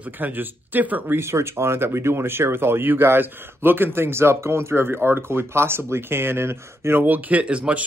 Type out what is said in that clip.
Kind of just different research on it that we do want to share with all you guys, looking things up, going through every article we possibly can, and, you know, we'll get as much